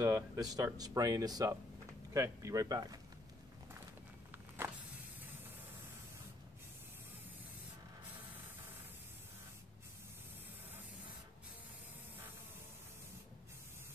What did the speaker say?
Let's start spraying this up. Okay, be right back.